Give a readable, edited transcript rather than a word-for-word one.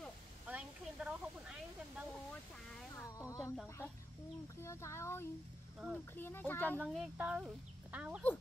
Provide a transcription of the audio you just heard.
អូនឯងឃ្លានទៅរកហូបខ្លួនឯងចាំដឹង អូចែ អូចាំដឹងទៅ អូឃ្លានចែអើយឃ្លានណា អូចាំឡើងងាយទៅក្តៅ។